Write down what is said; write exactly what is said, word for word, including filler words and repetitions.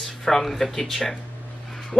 From the kitchen.